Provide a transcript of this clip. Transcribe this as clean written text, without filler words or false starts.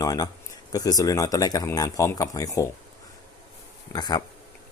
อยด์เนาะก็คือ solenoid ตัวแรกจะทำงานพร้อมกับหอยโข่ง นะครับ